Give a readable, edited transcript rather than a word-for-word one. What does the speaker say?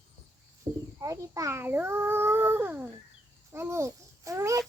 สวัสดีป่าลุง วันนี้น้องเน